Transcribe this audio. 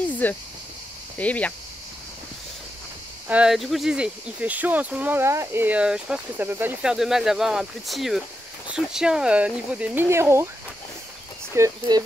C'est bien. Du coup je disais, il fait chaud en ce moment là et je pense que ça peut pas lui faire de mal d'avoir un petit soutien au niveau des minéraux. Parce que vous avez vu.